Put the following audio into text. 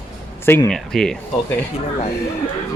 ซิ่งอ่ะพี่ โอเค กินอะไร